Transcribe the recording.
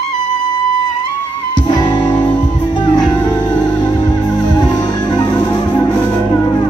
(no speech)